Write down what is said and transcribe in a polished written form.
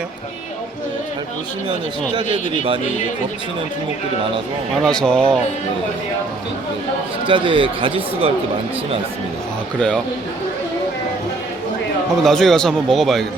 잘 보시면은 식자재들이 많이 이제 겹치는 품목들이 많아서 많아서. 네, 식자재 가짓수가 그렇게 많지는 않습니다. 아, 그래요? 한번 나중에 가서 한번 먹어봐야겠네.